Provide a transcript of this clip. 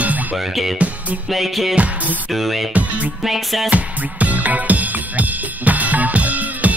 Work it, make it, do it, makes us.